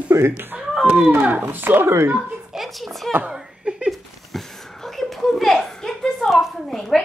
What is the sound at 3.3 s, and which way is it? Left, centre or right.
Laughter, centre.